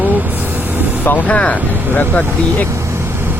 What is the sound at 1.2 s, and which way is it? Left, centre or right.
Speech, centre.